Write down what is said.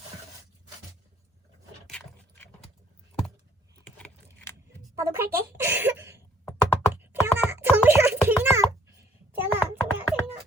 나 녹화할게. 재현아, 정우야, 재민아. 재현아, 정우야, 재민아.